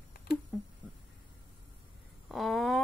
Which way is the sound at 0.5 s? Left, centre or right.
Centre.